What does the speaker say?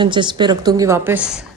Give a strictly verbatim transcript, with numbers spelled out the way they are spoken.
इस पे रख दूंगी वापस।